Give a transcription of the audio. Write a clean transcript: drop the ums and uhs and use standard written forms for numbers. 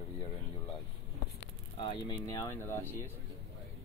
Career and your life? You mean now in the last years?